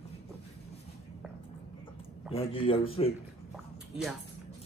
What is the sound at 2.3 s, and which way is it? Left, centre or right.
Speech, centre.